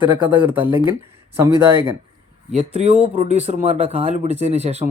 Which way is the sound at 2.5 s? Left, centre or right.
Centre.